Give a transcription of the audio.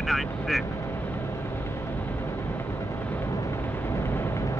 96.